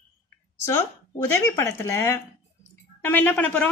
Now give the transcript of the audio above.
So உதவி படத்தில் நம்ம என்ன பண்ண போகிறோம்?